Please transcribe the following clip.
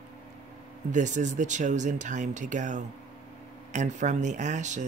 This is the chosen time to go, and from the ashes.